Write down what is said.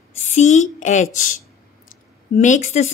CH makes the